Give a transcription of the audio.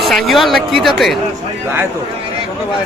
শাহিওয়াল না কি জাতের?